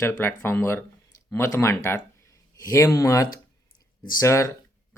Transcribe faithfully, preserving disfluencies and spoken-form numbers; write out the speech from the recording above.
प्लॅटफॉर्मवर मत मांडतात. हे मत जर.